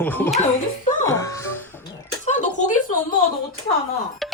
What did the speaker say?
엄마 여기 있어. 서야, 너 거기 있으면 엄마가 너 어떻게 아나?